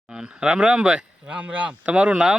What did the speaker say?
રામ રામ ભાઈ. રામ રામ. તમારું નામ?